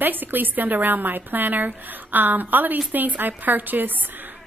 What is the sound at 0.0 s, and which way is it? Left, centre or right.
Speech, right.